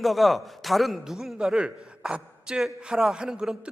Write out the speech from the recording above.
누군가가 다른 누군가를 압제하라 하는 그런 뜻.